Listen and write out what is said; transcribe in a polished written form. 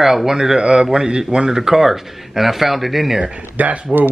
Out one of the cars, and I found it in there. That's where.